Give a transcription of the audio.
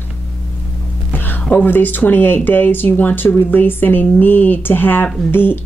Over these 28 days, you want to release any need to have the